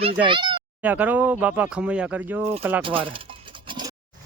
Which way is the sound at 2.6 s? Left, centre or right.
Centre.